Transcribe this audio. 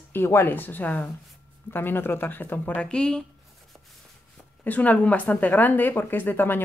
iguales, o sea, también otro tarjetón por aquí. Es un álbum bastante grande porque es de tamaño